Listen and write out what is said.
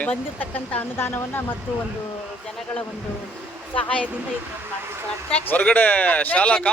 ಬಂದಿರತಕ್ಕಂಥ ಅನುದಾನವನ್ನ ಮತ್ತು ಒಂದು ಜನಗಳ ಒಂದು ಸಹಾಯದಿಂದ ಇದನ್ನು ಮಾಡಿದ್ವಿ ಸರ್. ಅಟ್ರಾಕ್ಷನ್ ಹೊರಗಡೆ ಶಾಲಾ.